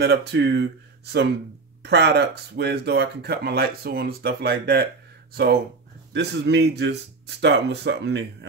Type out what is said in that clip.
It up to some products where as though I can cut my lights on and stuff like that. So this is me just starting with something new.